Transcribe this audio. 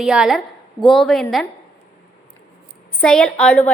பொறியாளர் கோவேந்தன், செயல் அலுவலர்.